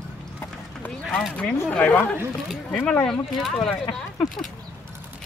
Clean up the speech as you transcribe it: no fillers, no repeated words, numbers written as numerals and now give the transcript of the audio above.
เอ้ามิมอะไรวะ มิมอะไรอะเมื่อกี้ตัวอะไร